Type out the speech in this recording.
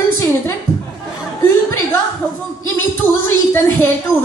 Syretripp. Ut brygga. Og i mitt hode så gikk den helt til.